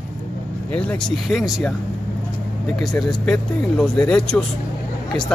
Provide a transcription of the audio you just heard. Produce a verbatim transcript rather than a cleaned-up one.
Es la exigencia de que se respeten los derechos que están.